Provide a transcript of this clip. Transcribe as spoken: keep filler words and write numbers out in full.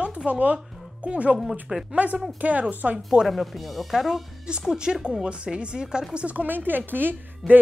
Tanto valor com um jogo multiplayer. Mas eu não quero só impor a minha opinião, eu quero discutir com vocês e eu quero que vocês comentem aqui,